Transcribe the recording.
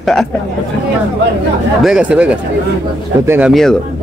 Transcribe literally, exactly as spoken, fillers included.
Véngase, véngase. No tenga miedo.